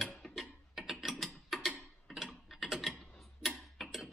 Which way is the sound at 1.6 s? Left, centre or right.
Centre.